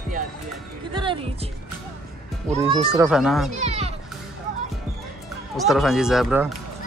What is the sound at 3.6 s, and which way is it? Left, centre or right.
Music, right.